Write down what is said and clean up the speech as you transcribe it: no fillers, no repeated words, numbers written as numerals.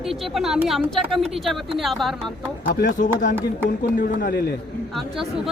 कमिटीचे पण आम्ही आमच्या कमिटीच्या वतीने आभार मानतो. आपल्यासोबत आणखीन कोण कोण निवडून आलेले आहे? आमच्यासोबत.